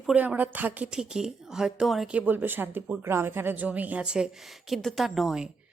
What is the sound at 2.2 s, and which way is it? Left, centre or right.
Speech, right.